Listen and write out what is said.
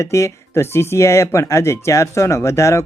હતી. તો સીસીઆઈએ પણ આજે 400નો વધારો.